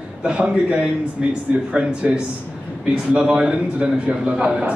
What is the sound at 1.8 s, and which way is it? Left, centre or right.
Speech, right.